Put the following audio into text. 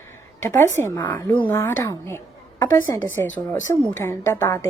တပတ်စဉ်မှာလူ5000နဲ့အပတ်စဉ်10ဆိုတော့စစ်မှုထမ်းတပ်သား။